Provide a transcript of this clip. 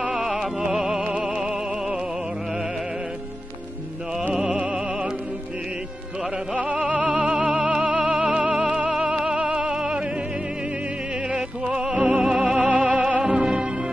Amore, non ti scordare il cuore.